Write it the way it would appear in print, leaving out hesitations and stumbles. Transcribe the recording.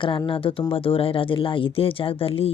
ಅನ್ನೋದು ತುಂಬ ದೂರ ಇರೋದಿಲ್ಲ. ಇದೇ ಜಾಗದಲ್ಲಿ.